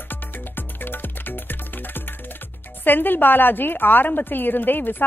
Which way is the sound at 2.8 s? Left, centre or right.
Left.